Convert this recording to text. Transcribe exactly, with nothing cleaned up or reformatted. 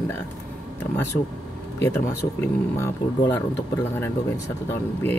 Anda. Termasuk biaya termasuk lima puluh dolar untuk berlangganan domain satu tahun biaya.